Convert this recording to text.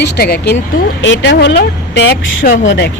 টাকা, কিন্তু এটা হলো ট্যাক্স সহ। দেখেন।